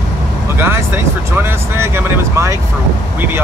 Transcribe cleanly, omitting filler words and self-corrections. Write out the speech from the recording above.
Well, guys, thanks for joining us today. Again, my name is Mike for Webee